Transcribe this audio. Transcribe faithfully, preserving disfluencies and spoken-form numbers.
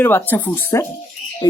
বাচ্চা ফুটছে।